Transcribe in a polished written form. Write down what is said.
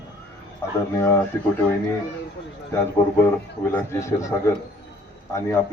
आदरणीय तिकोटे वहिनी, त्याचबरोबर विलासजी क्षीरसागर आणि आपले.